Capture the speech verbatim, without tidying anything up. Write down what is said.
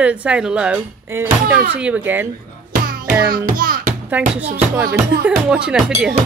Saying hello. If we don't see you again, um, thanks for subscribing and watching our videos.